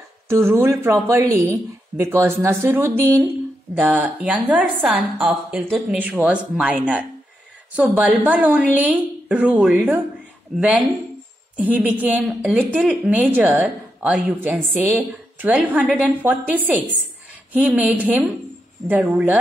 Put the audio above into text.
to rule properly because Nasiruddin, the younger son of Iltutmish, was minor. So Balban only ruled when he became little major, or you can say 1246. He made him the ruler.